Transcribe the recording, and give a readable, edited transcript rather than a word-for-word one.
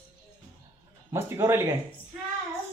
मस्ती करू राहिली काय?